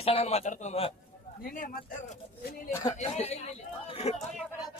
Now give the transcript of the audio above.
ಮಾತಾಡ್ತಾನ.